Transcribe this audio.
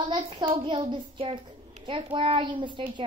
Let's go kill this jerk. Jerk, where are you, Mr. Jerk?